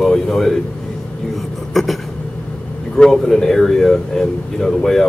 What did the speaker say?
Well, you know, you grow up in an area, and you know the way I